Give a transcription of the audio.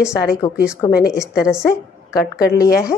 ये सारे कुकीज़ को मैंने इस तरह से कट कर लिया है।